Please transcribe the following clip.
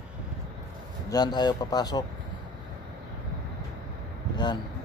Diyan tayo papasok. Yan.